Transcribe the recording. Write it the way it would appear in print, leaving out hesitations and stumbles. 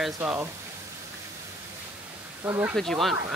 As well. What more could you want, right?